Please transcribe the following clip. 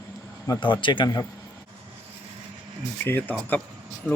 มาถอดเช็คกันครับ โอเคต่อครับ